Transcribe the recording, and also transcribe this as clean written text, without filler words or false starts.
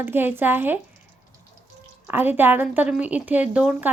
घ्यायचं आहे. आणि त्यानंतर मी इथे 2